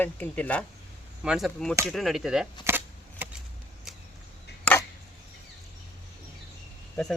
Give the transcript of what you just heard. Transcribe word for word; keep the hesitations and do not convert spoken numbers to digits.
ಕಿಂತಿಲ್ಲ, ಮಣ್ಣು ಸ್ವಲ್ಪ ಮುಚ್ಚಿಟ್ರೆ ನಡೀತದೆ. ಕಸ.